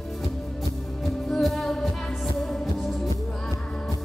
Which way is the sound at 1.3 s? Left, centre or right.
Centre.